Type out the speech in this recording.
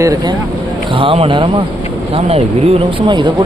இருக்கேன். காம நேரமாக 20 நிமிஷமாக இதை போட்டு.